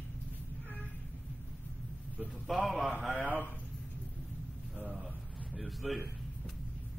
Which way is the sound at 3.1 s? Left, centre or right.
Right.